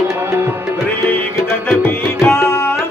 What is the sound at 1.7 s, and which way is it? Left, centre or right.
Tabla, left.